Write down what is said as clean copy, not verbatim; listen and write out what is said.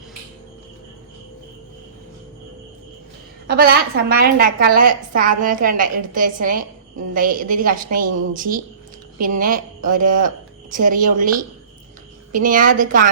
അപ്പോൾ അതാ സംഭാരം ഉണ്ടാക്കാനുള്ള സാധനമൊക്കെ എടുത്ത് വെച്ചത്. ഇതൊരു കഷ്ണം ഇഞ്ചി, പിന്നെ ഒരു ചെറിയ ഉള്ളി, പിന്നെ ഞാൻ അത്.